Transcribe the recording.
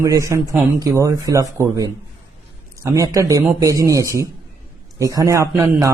Enumeration form কিভাবে fill up করবেন। আমি একটা ডেমো পেজ নিয়েছি। এখানে আপনার নাম।